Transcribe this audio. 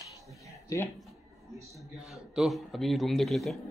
ठीक है। तो अभी रूम देख लेते हैं।